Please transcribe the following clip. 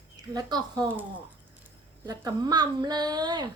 แล้วก็ห่อ แล้วก็หม่ำเลย